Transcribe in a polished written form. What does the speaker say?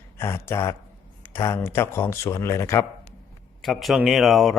จาก ทางเจ้าของสวนเลยนะครับ ครับช่วงนี้เรา